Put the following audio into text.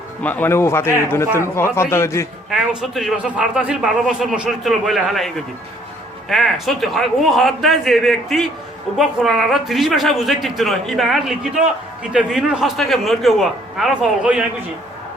মানে ওফাত অইয়ে, দুনিয়াত্তুন ফর্দা গইজ্জে। হ্যাঁ, ও 36 বছর ফার্দা আছিল, 12 বছর মসজিদ তলে বই লেহালেহি গইজ্জে। হ্যাঁ, সত্যি হয়, ও হদ্দে যে ব্যক্তি উগ্গা কোরআনর 30 ভাষা বুঝাইত ফাইত্তো নয়, ইবা আঁর লিখিত কিতাব ইনর হস্তক্ষেপ ন গইজ্জে, আঁরা ফল হই আঁই খুশি।